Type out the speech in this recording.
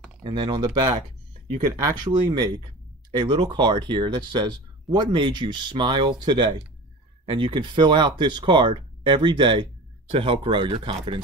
And then on the back, you can actually make a little card here that says, "What made you smile today?" And you can fill out this card every day to help grow your confidence.